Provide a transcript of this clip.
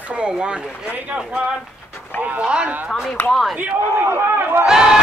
Come on, Juan. There you go, Juan. Juan? Tommy Juan. The only Juan!